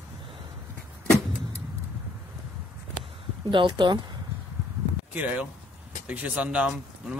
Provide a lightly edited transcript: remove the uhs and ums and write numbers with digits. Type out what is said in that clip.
Dal to. Rail, takže zandám.